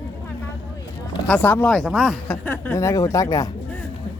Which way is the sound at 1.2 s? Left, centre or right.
Centre.